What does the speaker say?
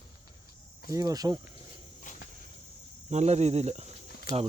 ഈ വർഷവും നല്ല രീതിയിൽ കാ.